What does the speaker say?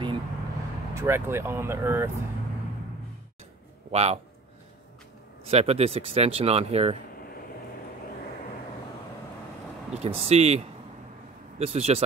Directly on the earth. Wow. So I put this extension on here. You can see this was just